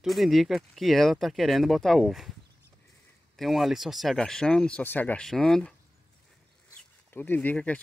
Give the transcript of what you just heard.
Tudo indica que ela tá querendo botar ovo. Tem um ali só se agachando, só se agachando. Tudo indica que